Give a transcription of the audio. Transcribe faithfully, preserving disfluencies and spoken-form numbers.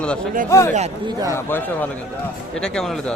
দর্শক, হ্যাঁ, বয়সও ভালো কিন্তু। এটা কেমন হলে দেওয়া?